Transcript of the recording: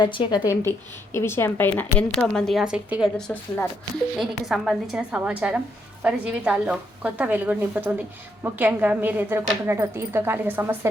ప్రత్యేకత ఏమిటి? ఈ విషయంపైన ఎంతోమంది ఆసక్తిగా ఎదురుచూస్తున్నారు. దీనికి సంబంధించిన సమాచారం వారి జీవితాల్లో కొత్త వెలుగు నింపుతుంది. ముఖ్యంగా మీరు ఎదుర్కొంటున్న దీర్ఘకాలిక సమస్యలు.